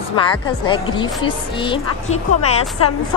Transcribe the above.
Marcas, né, grifes. E aqui começa o